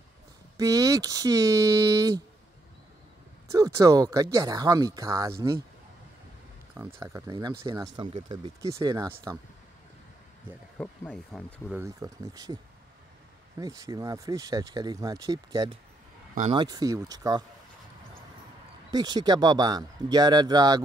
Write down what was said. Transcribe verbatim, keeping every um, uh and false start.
Piksi! Cucóka, gyere hamikázni! Kancákat még nem szénáztam ki, többit kiszénáztam. Gyere, hopp, melyik hancúrozik ott, Miksi? Miksi már frissecskedik, már csipked, már nagy fiúcska. Piksike babám, gyere drágul!